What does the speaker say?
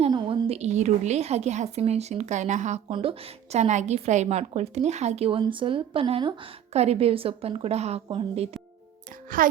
ನಾನು ಒಂದು ಈರುಳ್ಳಿ ಹಾಗೆ ಹಸಿಮೆಣಸಿನ್ಕಾಯಿನ ಹಾಕ್ಕೊಂಡು ಚೆನ್ನಾಗಿ ಫ್ರೈ ಮಾಡ್ಕೊಳ್ತೀನಿ. ಹಾಗೆ ಒಂದು ಸ್ವಲ್ಪ ನಾನು ಕರಿಬೇವು ಸೊಪ್ಪನ್ನು ಕೂಡ ಹಾಕ್ಕೊಂಡಿದ್ದೀನಿ. ಹಾಗೆ.